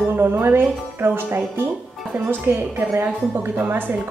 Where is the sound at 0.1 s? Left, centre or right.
Right.